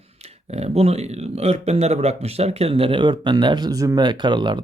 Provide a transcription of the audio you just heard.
Bunu öğretmenlere bırakmışlar. Kendileri öğretmenler zümre kararları.